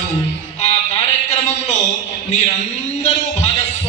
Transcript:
ఆ కార్యక్రమంలో మీరందరూ భాగస్వామి.